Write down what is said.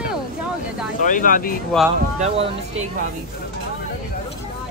क्या हो गया? सॉरी भाभी। वाह, that was a mistake भाभी।